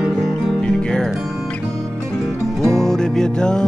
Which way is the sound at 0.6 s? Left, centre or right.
Centre.